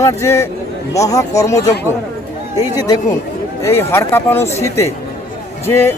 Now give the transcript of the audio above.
যে মহাকর্মযজ্ঞ, এই যে দেখুন এই হাড় কাঁপানো শীতে যে